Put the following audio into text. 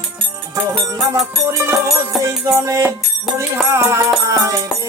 জোহর নামাজ পড়িল যেই জনে, বলি হায় রে।